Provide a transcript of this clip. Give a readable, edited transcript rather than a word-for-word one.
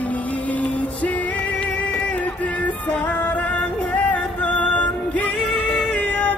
미칠 듯 사랑했던 기억.